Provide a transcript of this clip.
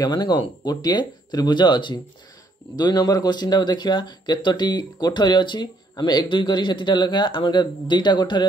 ମାନେ କ'ଣ? ଗୋଟିଏ ତ୍ରିଭୁଜ ଅଛି। 2 ନମ୍ବର କୋଶ୍ଚିନ୍ଟାକୁ ଦେଖିବା, କେତୋଟି କୋଠରୀ ଅଛି? ଆମେ 1 2 କରି ସେତିଟା ଲେଖା। ଆମର 2ଟା କୋଠରୀ।